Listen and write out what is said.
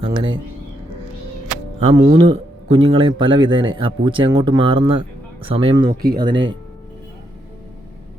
അങ്ങനെ ആ 3 കുഞ്ഞുങ്ങളെയും പല വിധേനെ ആ പൂച്ച അങ്ങോട്ട് മാറുന്ന സമയം നോക്കി അതിനെ.